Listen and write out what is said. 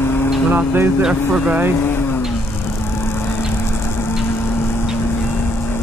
Maar laat deze er even voorbij.